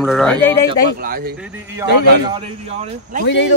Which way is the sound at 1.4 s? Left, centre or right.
Centre.